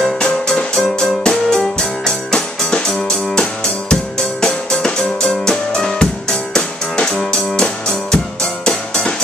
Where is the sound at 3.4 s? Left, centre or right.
Centre.